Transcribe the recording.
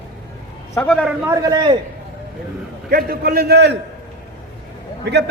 சகோதரன்மார்களே, கேட்டுக்கொள்ளுங்கள். மிக.